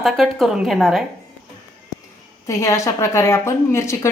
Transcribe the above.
आता कट करून घेणार आहे. तर हे अशा प्रकारे आपण मिरची कट.